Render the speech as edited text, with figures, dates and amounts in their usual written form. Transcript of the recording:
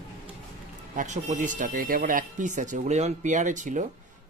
125 টাকা। এটা আবার এক পিস আছে, ওগুলো যেমন পেয়ারে ছিল।